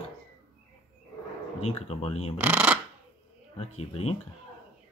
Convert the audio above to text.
Brinca com a bolinha, brinca. Aqui, brinca.